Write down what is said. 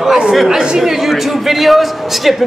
I seen your YouTube videos skipping.